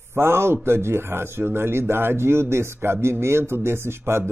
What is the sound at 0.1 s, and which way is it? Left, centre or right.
Speech, right.